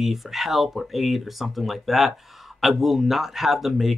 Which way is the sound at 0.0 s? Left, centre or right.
Centre.